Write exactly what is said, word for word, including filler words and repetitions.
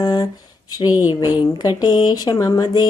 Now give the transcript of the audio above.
ಶ್ರೀ ವೆಂಕಟೇಶ ಮಮ.